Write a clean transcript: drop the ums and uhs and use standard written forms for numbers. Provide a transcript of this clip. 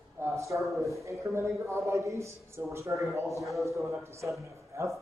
Start with incrementing your OBIDs. So we're starting at all zeros going up to 7FF.